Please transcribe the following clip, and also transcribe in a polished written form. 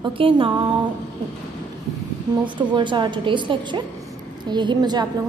Okay, now move towards our today's lecture. यही मुझे आप लोगों।